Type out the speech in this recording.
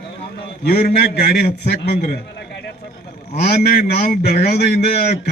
ಇವ್ರ ಮ್ಯಾಗ ಗಾಡಿ ಹತ್ಸಾಕ್ ಬಂದ್ರ. ಆಮ್ಯಾಗ ನಾವು ಬೆಳಗಾವ್ದಾಗಿಂದ.